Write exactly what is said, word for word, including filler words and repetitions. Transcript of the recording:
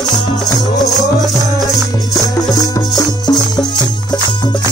हो।